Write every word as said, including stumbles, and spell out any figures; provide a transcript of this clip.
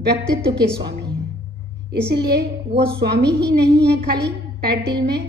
व्यक्तित्व के स्वामी हैं। इसलिए वो स्वामी ही नहीं है खाली टाइटल में।